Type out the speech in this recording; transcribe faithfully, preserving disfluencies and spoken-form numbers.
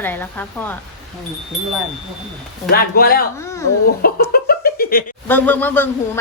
ไหร่แล้วคะพ่อ ถึงล้าน ล้านกว่าแล้ว โอ้ เบิ่งเบิ่งมาเบิ่งหู.